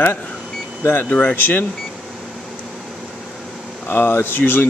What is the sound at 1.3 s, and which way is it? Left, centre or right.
Speech, left.